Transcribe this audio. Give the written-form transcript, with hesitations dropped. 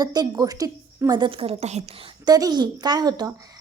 प्रत्येक गोष्टीत मदत करत आहेत. तरीही काय होतं?